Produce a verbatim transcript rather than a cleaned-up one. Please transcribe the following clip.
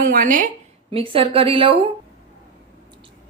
હું આને મિક્સર કરી લઉં.